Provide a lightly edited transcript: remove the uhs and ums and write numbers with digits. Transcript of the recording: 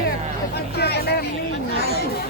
เชือกก็เริ่มนิ่งแล้ว